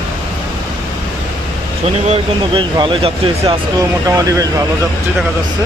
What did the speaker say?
শনিবার কিন্তু বেশ ভালোই যাত্রী হয়েছে, আজকেও মোটামুটি বেশ ভালো যাত্রী দেখা যাচ্ছে।